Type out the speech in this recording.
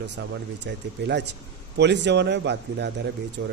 સામાન વેચાય તે પહેલા જ પોલીસ જવાનોએ બાતમીના આધારે બે ચોર.